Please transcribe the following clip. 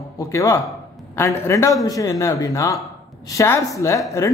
ஓகேவா? அண்ட் ரெண்டாவது விஷயம் என்ன அப்படின்னா, ஷேர்ஸில் ரெண்டு